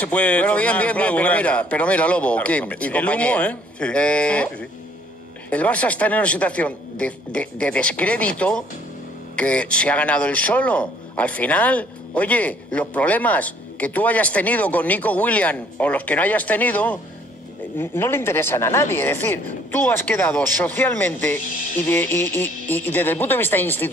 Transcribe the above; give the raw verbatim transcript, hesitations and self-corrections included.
Se puede Bueno, bien, bien, bien, pero mira, pero mira, Lobo, Kim y compañía. El humo, ¿eh? Sí. Eh, Sí, sí. El Barça está en una situación de, de, de descrédito que se ha ganado él solo. Al final, oye, los problemas que tú hayas tenido con Nico Williams o los que no hayas tenido, no le interesan a nadie. Es decir, tú has quedado socialmente y, de, y, y, y desde el punto de vista institucional,